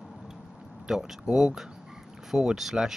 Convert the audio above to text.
Dot org forward slash.